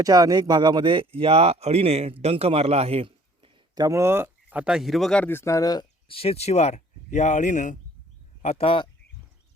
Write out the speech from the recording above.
च्या अनेक भागामध्ये या अळीने डंख मारला आहे. त्यामुळं आता हिरवगार दिसणारं शेतशिवार या अळीनं आता.